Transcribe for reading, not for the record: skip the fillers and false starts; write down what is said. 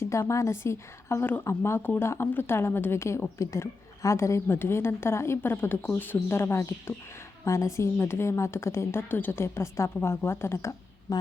ಮಾನಸಿ ಅವರು ಅಮ್ಮ ಕೂಡ ಅಮೃತಾಳ ಮದುವೆಗೆ ಒಪ್ಪಿದ್ದರು. ಆದರೆ ಮದುವೆ ನಂತರ ಇಬ್ಬರ ಬದುಕು ಸುಂದರವಾಗಿತ್ತು. ಮಾನಸಿ ಮದುವೆ ಮಾತುಕತೆ ದತ್ತು ಜೊತೆ ಪ್ರಸ್ತಾಪವಾಗುವ ತನಕ.